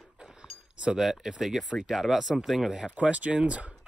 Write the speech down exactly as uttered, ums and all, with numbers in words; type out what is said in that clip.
so that if they get freaked out about something or they have questions.